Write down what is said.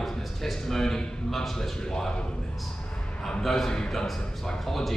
Eyewitness testimony, much less reliable than this. Those of you who've done some psychology